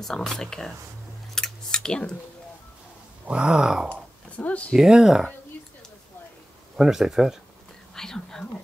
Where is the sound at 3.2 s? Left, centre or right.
Centre.